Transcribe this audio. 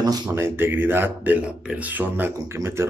Con la integridad de la persona, con qué meter.